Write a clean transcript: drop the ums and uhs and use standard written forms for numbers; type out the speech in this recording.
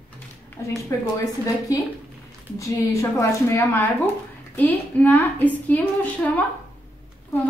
A gente pegou esse daqui, de chocolate meio amargo, e na Esquimo chama... Qual é o